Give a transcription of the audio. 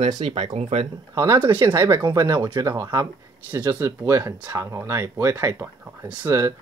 呢是100公分。好，那这个线材100公分呢，我觉得它其实就是不会很长哦，那也不会太短哦，很适合。